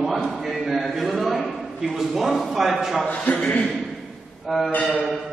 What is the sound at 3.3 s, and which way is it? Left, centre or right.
Speech, left.